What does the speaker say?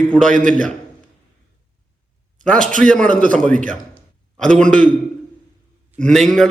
കൂടാ എന്നില്ല. രാഷ്ട്രീയമാണ്, എന്ത് സംഭവിക്കാം. അതുകൊണ്ട് നിങ്ങൾ.